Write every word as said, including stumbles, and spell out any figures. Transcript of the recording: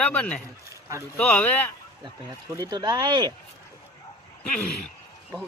બરાબર ને? તો હવે થોડી તો ડાય. બહુ.